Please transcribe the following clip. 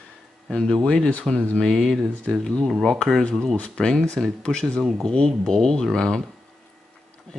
And the way this one is made is there's little rockers, little springs, and it pushes little gold balls around.